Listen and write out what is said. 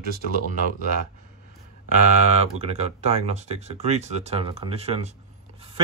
Just a little note there. We're going to go diagnostics, agree to the terms and conditions.